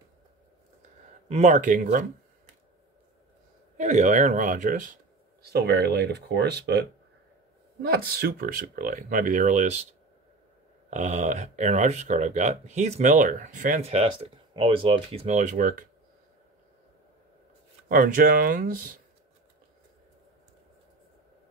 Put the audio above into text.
Mark Ingram. Here we go, Aaron Rodgers. Still very late, of course, but not super, super late. Might be the earliest Aaron Rodgers card I've got. Heath Miller, fantastic. Always loved Heath Miller's work. Marvin Jones.